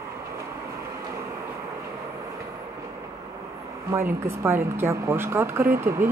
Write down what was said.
В маленькой спаленке окошко открыто.